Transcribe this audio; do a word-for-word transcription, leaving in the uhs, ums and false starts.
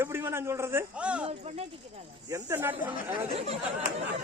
எப்படிமா நான் சொல்றது? எந்த நாட்டு மன்னன்? அதாவது.